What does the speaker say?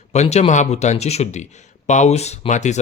पंचमहाभूतांची शुद्धी. पाऊस, मातीचा.